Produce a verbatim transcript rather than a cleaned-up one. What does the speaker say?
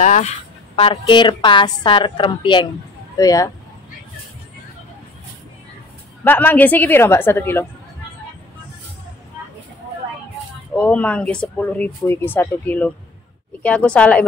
Parkir Pasar Krempyeng tuh ya. Mbak, manggis iki piro, Mbak, satu kilo? Oh, manggis sepuluh ribu iki satu kilo. Iki aku salah.